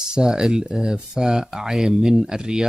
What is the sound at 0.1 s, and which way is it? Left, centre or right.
Speech, centre.